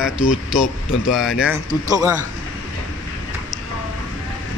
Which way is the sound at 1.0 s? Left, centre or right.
Centre.